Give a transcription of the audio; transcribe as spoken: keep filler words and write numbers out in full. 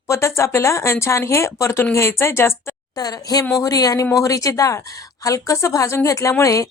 पतच आपल्याला छान हे परतून घ्यायचं आहे जास्त. तर हे मोहरी आणि मोहरीची डाळ हलकंसं भाजून घेतल्यामुळे.